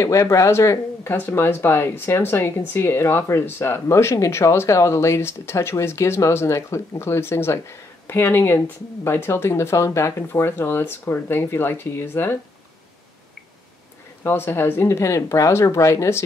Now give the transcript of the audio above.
Web browser customized by Samsung. You can see it offers motion control. It's got all the latest TouchWiz gizmos, and that includes things like panning and by tilting the phone back and forth and all that sort of thing if you like to use that. It also has independent browser brightness, so